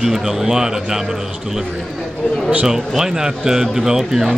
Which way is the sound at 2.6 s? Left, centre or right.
Centre.